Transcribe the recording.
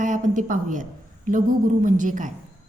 काय आपण ते पाहूयात. लघुगुरू म्हणजे काय?